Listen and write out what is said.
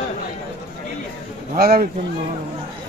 ধরা যাবে।